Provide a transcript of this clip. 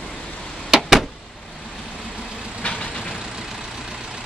(no speech)